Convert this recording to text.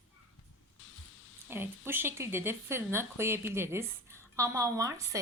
Evet, bu şekilde de fırına koyabiliriz. Ama varsa